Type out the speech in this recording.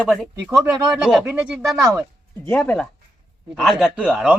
પછી ભીખો બેઠો એટલે જો. ગભીને ચિંતા ના હોય. જ્યાં પેલા હાલ ગતું હરામ.